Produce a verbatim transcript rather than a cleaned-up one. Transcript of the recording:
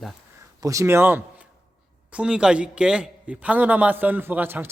보시면 품위가 있게 이 파노라마 선루프가 장착.